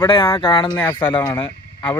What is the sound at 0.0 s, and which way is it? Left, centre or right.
Speech, centre.